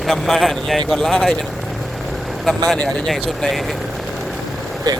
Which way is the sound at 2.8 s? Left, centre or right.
Left.